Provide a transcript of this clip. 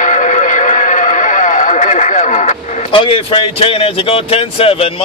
I'm 10-7. Okay, freight train as you go 10-7.